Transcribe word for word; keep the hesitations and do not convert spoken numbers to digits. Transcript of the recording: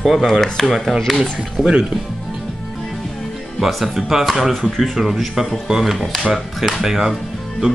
Ben voilà, ce matin je me suis trouvé le deux. Bon, ça ne fait pas faire le focus aujourd'hui, je sais pas pourquoi, mais bon, c'est pas très très grave. Donc